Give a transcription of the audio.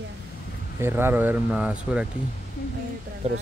Es raro ver una basura aquí. Pero